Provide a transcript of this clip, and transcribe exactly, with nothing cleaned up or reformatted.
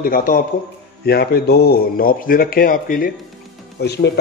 दिखाता हूँ आपको, यहाँ पे दो नॉब्स दे रखे हैं आपके लिए, और इसमें।